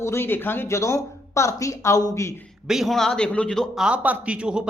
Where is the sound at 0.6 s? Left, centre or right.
Left.